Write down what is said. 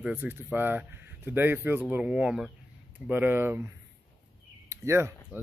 At 65. Today it feels a little warmer, but yeah, I